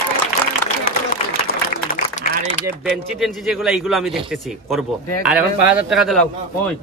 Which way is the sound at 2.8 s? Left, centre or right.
Centre.